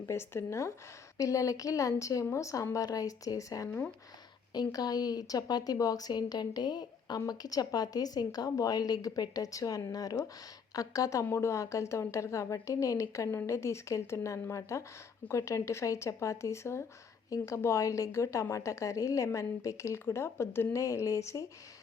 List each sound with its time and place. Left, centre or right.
0.0 s speech: left
1.2 s speech: left
2.7 s speech: left
3.7 s speech: left
4.7 s a woman's voice: left
10.8 s speech: left
11.3 s speech: left
17.2 s speech: left
17.6 s speech: left
20.7 s speech: left